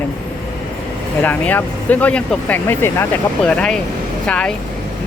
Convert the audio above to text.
ในทางนี้ครับ ซึ่งก็ยังตกแต่งไม่เสร็จนะ แต่ก็เปิดให้ใช้